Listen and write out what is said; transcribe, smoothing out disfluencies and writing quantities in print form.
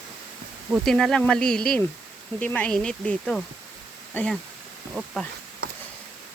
Buti na lang malilim. Hindi mainit dito. Ayan. Opa.